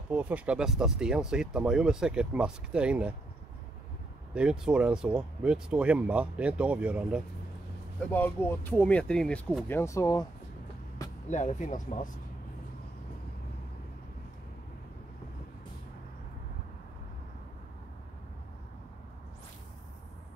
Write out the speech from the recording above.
På första bästa sten så hittar man ju med säkert mask där inne. Det är ju inte svårare än så. Det behöver inte stå hemma, det är inte avgörande. Det är bara att gå 2 meter in i skogen så lär det finnas mask.